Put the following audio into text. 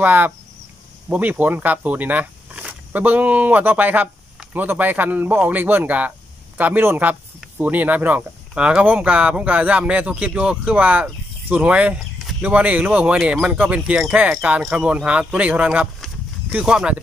ว่าบ่มีผลครับสูตรนี้นะ ไปเบิ่งงวดต่อไปครับ งวดต่อไปคันบ่ออกเลขเบิ้ลกะมีลุ้นครับ สูตรนี้นะพี่น้อง ครับผมกะย้ำแน่ทุกคลิปอยู่ คือว่าสูตรหวย หรือว่าเลข หรือว่าหวยเนี่ย มันก็เป็นเพียงแค่การคำนวณหาตัวเลขเท่านั้นครับ คือความน่าจะ